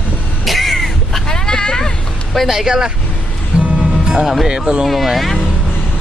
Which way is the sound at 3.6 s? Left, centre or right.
Right.